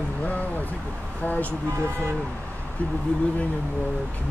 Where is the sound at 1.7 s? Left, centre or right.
Right.